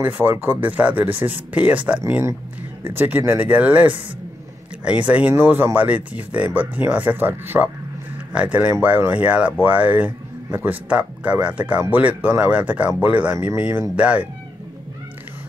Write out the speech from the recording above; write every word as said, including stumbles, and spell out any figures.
The fowl coop, they start to see space. That means the chicken then they get less. And he said he knows somebody thief them, but he was set a trap. I tell him, boy, you know, hear that boy, make we stop, because we take a bullet, don't we take a bullet and we may even die.